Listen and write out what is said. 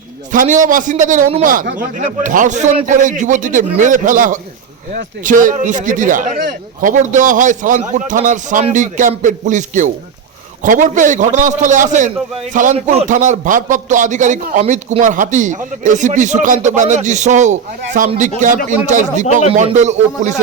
স্থানীয় বাসিন্দাদের অনুমান, ধর্ষণ করে যুবতীকে মেরে ফেলা হচ্ছে দুষ্কৃতীরা। খবর দেওয়া হয় সালানপুর থানার সামডি ক্যাম্পের পুলিশকেও। খবর পেয়ে ঘটনাস্থলে আসেন সালানপুর থানার ভারপ্রাপ্ত আধিকারিক অমিত কুমার হাতি, এসিপি সুকান্ত ব্যানার্জি সহ সামডি camp in charge Dipak মণ্ডল ও পুলিশের।